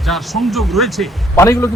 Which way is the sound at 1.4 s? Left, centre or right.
Centre.